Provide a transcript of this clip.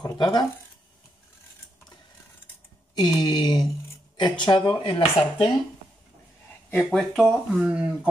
Cortada. Y he echado en la sartén, he puesto